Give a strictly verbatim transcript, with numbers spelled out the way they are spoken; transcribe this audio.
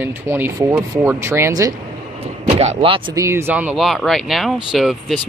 twenty-four Ford Transit. Got lots of these on the lot right now, so if this